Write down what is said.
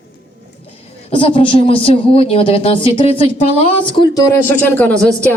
Запрошуємо сьогодні о 19:30 Палац культури Шевченка. У нас в гостях.